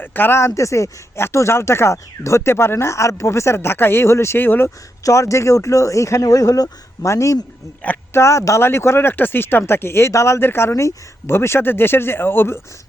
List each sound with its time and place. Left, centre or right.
0.0 s speech: left
5.0 s speech: left